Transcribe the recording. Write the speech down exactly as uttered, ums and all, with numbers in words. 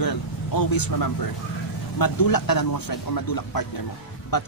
Girl, always remember, madula tanan mo friend or madula partner mo. But